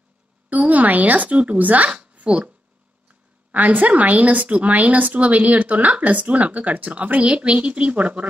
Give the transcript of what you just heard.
2 minus 2 2 are 4. Answer -2. -2 வெளியே எடுத்தோம்னா +2 நமக்கு கிடச்சிரும். அப்புறம் A23 போட போகிறோம்.